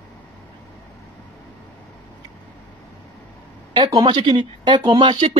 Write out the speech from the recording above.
Ẹ kàn máa ṣe kí ni? Ẹ kàn máa ṣépè.